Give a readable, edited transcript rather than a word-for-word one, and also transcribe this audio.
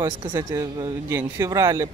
Сказать, день, февраль.